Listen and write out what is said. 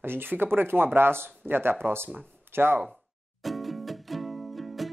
A gente fica por aqui, um abraço e até a próxima. Tchau!